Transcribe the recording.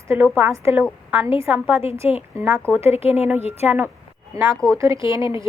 ఆస్తులు పాస్తులు అన్నీ సంపాదించి నా కూతురికి నేను ఇచ్చాను. నా కూతురికి నేను.